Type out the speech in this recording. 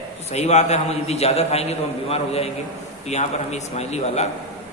तो सही बात है, हम यदि ज़्यादा खाएंगे तो हम बीमार हो जाएंगे। तो यहाँ पर हमें स्माइली वाला।